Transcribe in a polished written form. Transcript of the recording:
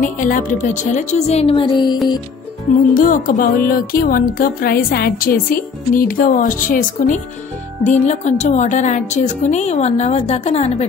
ఎలా ప్రిపేర్ చేయాలో చూసేయండి. మరి ముందు ఒక బౌల్లోకి 1 cup rice add చేసి నీట్గా వాష్ చేసుకుని దీనిలో కొంచెం వాటర్ యాడ్ చేసుకుని 1 అవర్ దాకా నానబెట్టుకోవాలి.